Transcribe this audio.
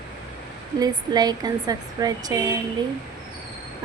Please like and subscribe చేయండి.